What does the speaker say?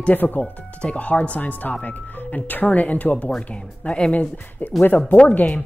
Difficult to take a hard science topic and turn it into a board game. I mean, with a board game,